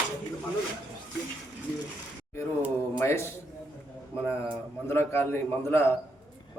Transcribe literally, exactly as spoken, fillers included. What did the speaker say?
పేరు మహేష్. మన మందుల కాలనీ, మందుల.